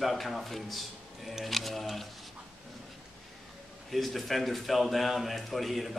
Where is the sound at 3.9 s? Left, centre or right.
Centre.